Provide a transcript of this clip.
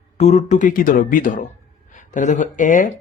2 root টুকে কি ধরো? বি ধরো। তাহলে দেখো, এ।